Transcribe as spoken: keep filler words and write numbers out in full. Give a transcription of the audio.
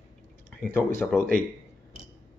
Então, it's about eight.